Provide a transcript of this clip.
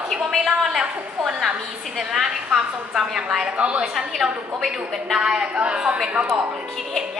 คิดว่าไม่รอดแล้วทุกคนล่ะมีซินเดอเรลล่าในความทรงจำอย่างไร แล้วก็เวอร์ชันที่เราดูก็ไปดูกันได้ แล้วก็คอมเมนต์มาบอกหรือคิดเห็น